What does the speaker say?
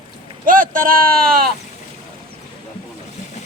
ও তারা।